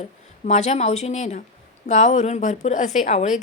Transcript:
माझ्या मावशीने ना गावावरून भरपूर असे आवळे.